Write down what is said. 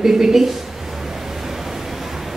PPT.